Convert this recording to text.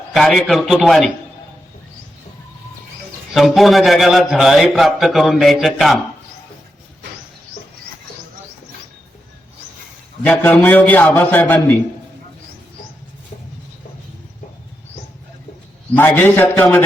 कार्यकर्तृत्वाने संपूर्ण जगाला झळाळी प्राप्त करून द्यायचं काम ज्या कर्मयोगी आबासाहेबांनी मागील शतकामध्ये.